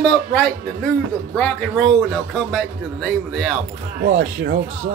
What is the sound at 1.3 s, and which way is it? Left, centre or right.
A man's voice, centre.